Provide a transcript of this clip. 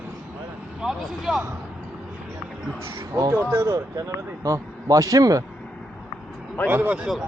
3, 6. Ortaya doğru. Kenara değil. Ha, başlayayım mı? Hadi başlayalım.